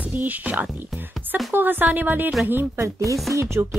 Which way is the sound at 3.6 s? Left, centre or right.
Right.